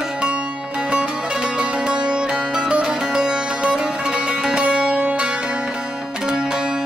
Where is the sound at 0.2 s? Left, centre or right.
Centre.